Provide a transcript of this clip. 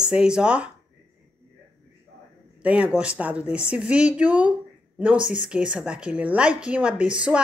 Vocês, ó, tenha gostado desse vídeo. Não se esqueça daquele likeinho abençoado.